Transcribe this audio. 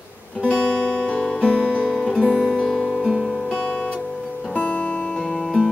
(no speech)